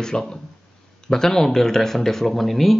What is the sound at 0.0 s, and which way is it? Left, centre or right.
Speech, centre.